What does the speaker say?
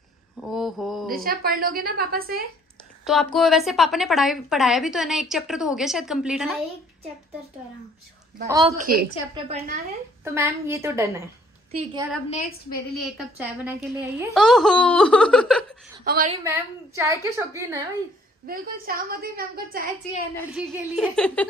ओहो। ऋषभ पढ़ लोगे ना पापा से? तो आपको वैसे पापा ने पढ़ाया भी तो है ना, एक चैप्टर तो हो गया शायद कंप्लीट है ना? हाँ, एक चैप्टर तो आराम से। बस, तो एक चैप्टर पढ़ना है। तो मैम ये तो डन है। ठीक है, और अब नेक्स्ट मेरे लिए एक कप चाय बना के ले आइए। ओहो हमारी मैम चाय के शौकीन है भाई। बिल्कुल, शाम होती मैम को चाय चाहिए एनर्जी के लिए।